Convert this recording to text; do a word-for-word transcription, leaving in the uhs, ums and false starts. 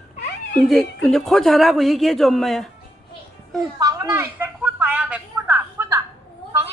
이제 이제 코 자라고 얘기해줘, 엄마야. 광훈아, 이제 코 자야 돼. 코 자, 코 자.